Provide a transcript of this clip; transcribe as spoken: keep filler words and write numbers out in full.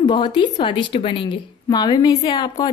बहुत ही स्वादिष्ट बनेंगे। मावे में इसे आपको।